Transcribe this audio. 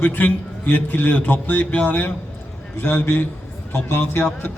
Bütün yetkilileri toplayıp bir araya güzel bir toplantı yaptık.